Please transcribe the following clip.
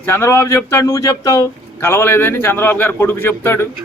చంద్రబాబు చెప్తాడు, నువ్వు చెప్తావు కలవలేదని చంద్రబాబు గారు కొడుకు చెప్తాడు.